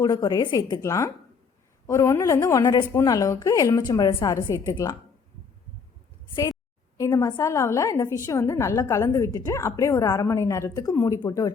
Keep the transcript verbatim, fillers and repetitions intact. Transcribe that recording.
கூட குறைய சேர்த்துக்கலாம். ஒரு ஒன்றுலேருந்து ஒன்றரை ஸ்பூன் அளவுக்கு எலுமிச்சம்பழ சாறு சேர்த்துக்கலாம். சே இந்த மசாலாவில் இந்த ஃபிஷ்ஷை வந்து நல்லா கலந்து விட்டுட்டு அப்படியே ஒரு அரை மணி நேரத்துக்கு மூடி போட்டு.